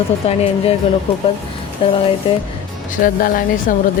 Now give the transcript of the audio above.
होतो आणि एन्जॉय केलो खूपच. तर बघा, इथे श्रद्धाला आणि समृद्धी.